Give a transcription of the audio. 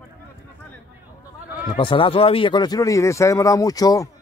No pasa nada todavía con el tiro libre, se ha demorado mucho.